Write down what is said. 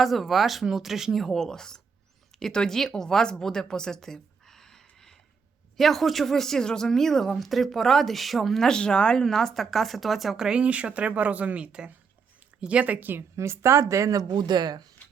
Ваш внутрішній голос. І тоді у вас буде позитив. Я хочу, щоб ви всі зрозуміли вам три поради, що, на жаль, у нас така ситуація в країні, що треба розуміти. Є такі міста, де не буде.